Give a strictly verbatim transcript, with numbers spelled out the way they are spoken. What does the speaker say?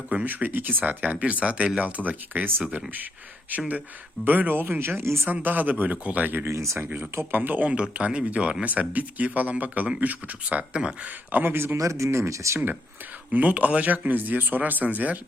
Koymuş ve iki saat, yani bir saat elli altı dakikaya sığdırmış. Şimdi böyle olunca insan daha da böyle kolay geliyor insan gözüne. Toplamda on dört tane video var. Mesela bitkiyi falan bakalım, üç buçuk saat değil mi? Ama biz bunları dinlemeyeceğiz. Şimdi not alacak mıyız diye sorarsanız eğer.